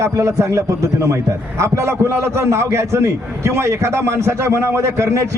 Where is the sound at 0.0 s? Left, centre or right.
Right.